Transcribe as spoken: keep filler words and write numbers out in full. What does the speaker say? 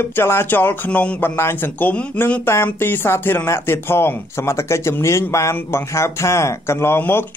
ចលាចលក្នុងបណ្ដាញសង្គមនិងតាមទីសាធារណៈទៀតផង។ សមត្ថកិច្ចជំនាញបានបង្ហើបថា កន្លងមក